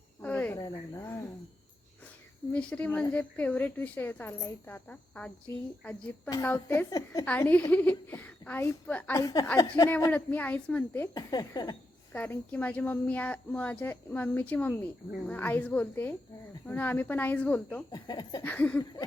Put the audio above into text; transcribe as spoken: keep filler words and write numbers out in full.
होय. करायला लागला. मिश्री म्हणजे फेवरेट विषय चालला इथं आता. आजी आजी पण लावतेच आणि आई पण. आई आजी नाही म्हणत मी, आईच म्हणते, कारण की माझी मम्मी, माझ्या मम्मीची मम्मी आईच बोलते, म्हणून आम्ही पण आईच बोलतो.